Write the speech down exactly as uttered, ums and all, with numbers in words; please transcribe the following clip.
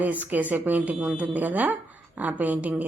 ఇసుకేసే painting ఉంటుంది కదా, ఆ పెయింటింగ్.